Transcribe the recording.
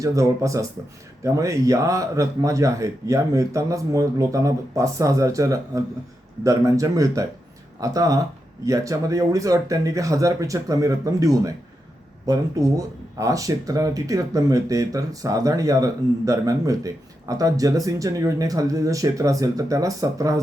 जवळपास असतं. त्यामुळे या रकमा ज्या आहेत या मिळतानाच लोकांना 5-6 हजारच्या दरम्यानच्या मिळत आहेत. आता याच्यामध्ये एवढीच अट त्यांनी की 1000पेक्षा कमी रक्कम देऊ नये. परंतु आज शेतकऱ्यांना किती रक्कम मिळते, तर साधारण या दरम्यान मिळते. आता जलसिंचन योजनेखाली जर क्षेत्र असेल तर त्याला 17,000.